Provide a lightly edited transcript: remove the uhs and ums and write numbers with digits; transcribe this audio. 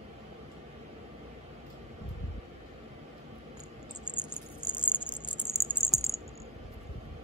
(no speech)